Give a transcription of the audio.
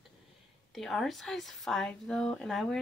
They are size 5 though, and I wear